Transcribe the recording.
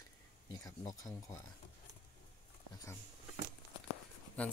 นี่ครับนกข้างขวา นะครับ ด้าน